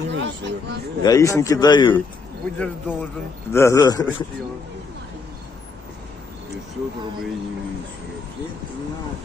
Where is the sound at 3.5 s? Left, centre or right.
Centre.